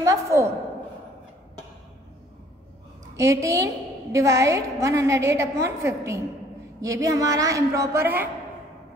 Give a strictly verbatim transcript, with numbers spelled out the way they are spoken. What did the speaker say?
Number four, eighteen divide one hundred eight upon fifteen, ये भी हमारा इम्प्रॉपर है।